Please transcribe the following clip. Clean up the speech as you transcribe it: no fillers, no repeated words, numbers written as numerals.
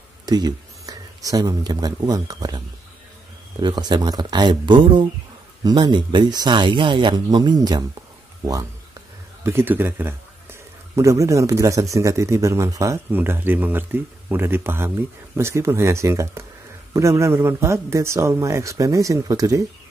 to you. Saya meminjamkan uang kepadamu. Tapi kalau saya mengatakan "I borrow money", berarti saya yang meminjam uang. Begitu kira-kira. Mudah-mudahan dengan penjelasan singkat ini bermanfaat, mudah dimengerti, mudah dipahami, meskipun hanya singkat. Mudah-mudahan bermanfaat. That's all my explanation for today.